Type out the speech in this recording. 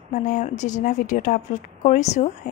মানে যিদিনা ভিডিঅ'টো আপলোড কৰিছোঁ।